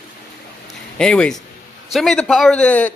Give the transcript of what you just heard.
Anyways, so I made the power that